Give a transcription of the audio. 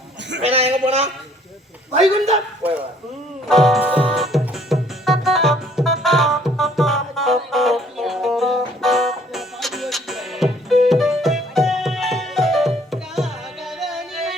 வேணா எங்க போனா? வைகுந்தம். போய் வா.